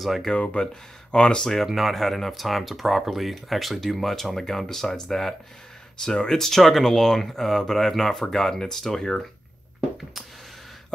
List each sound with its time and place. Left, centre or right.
0.3 s speech: left
1.8 s speech: centre